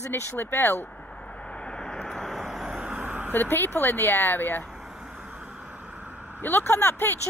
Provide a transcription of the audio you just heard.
Initially built for the people in the area. You look on that picture.